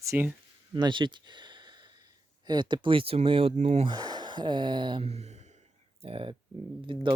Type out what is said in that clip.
Значить, теплицю ми одну віддали.